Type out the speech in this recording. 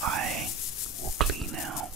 I will clean out.